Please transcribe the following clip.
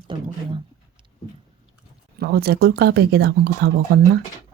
또 먹으면. 어제 꿀꽈배기 남은 거 다 먹었나?